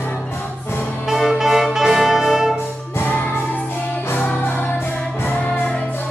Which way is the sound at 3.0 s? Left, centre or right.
Left.